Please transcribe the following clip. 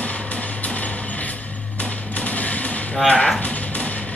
Ah.